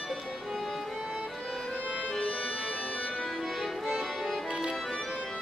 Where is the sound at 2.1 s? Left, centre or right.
Centre.